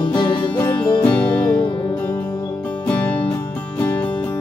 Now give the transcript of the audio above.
De dolor.